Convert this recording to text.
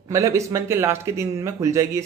मतलब इस मंथ के लास्ट के 3 दिन में खुल जाएगी।